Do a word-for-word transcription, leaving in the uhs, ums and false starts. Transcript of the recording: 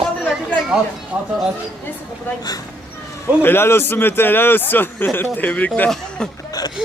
At at at. Helal olsun Mete, helal olsun. Tebrikler.